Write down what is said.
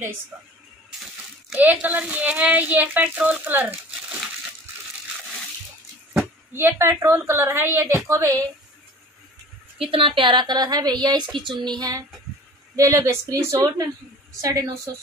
इसका। एक कलर ये है, ये पेट्रोल कलर, ये पेट्रोल कलर है। ये देखो बे कितना प्यारा कलर है भैया, इसकी चुन्नी है। ले लो बे स्क्रीनशॉट, 950।